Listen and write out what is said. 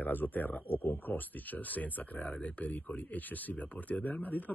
Rasoterra o con Kostic senza creare dei pericoli eccessivi al portiere del Madrid.